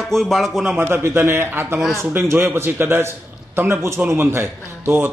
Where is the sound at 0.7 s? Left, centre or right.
Right.